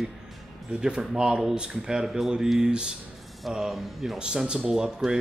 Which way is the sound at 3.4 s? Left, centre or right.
Centre.